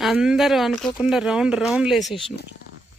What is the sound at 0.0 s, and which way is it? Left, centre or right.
Speech, centre.